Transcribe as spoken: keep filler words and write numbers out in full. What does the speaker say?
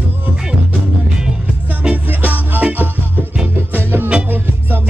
No, no, no, no. Some say ah ah ah ah, me tell them no. Some.